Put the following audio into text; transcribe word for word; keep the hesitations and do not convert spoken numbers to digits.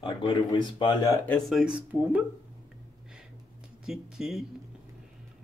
Agora eu vou espalhar essa espuma. Titi.